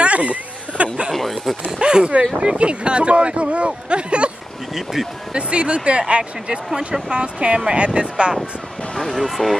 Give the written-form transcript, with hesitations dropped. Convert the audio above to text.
Right, you can't Somebody come help. You eat people. To see Luther in action, just point your phone's camera at this box. Where's your phone?